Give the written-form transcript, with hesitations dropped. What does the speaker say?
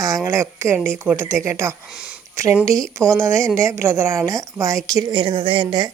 ആങ്ങളെയൊക്കെ ഉണ്ട് ഈ കൂട്ടത്തിൽ കേട്ടോ. ഫ്രണ്ടിൽ പോകുന്നത് എന്റെ ബ്രദറാണ്, ബാക്കിൽ വരുന്നത് എന്റെ.